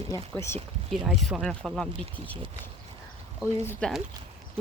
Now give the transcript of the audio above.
Yaklaşık bir ay sonra falan bitecek. O yüzden.